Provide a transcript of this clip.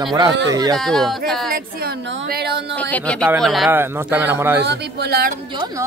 Enamoraste y ya estuvo. Reflexionó. Pero no, es que no estaba enamorada, no estaba enamorada. No, bipolar, yo no.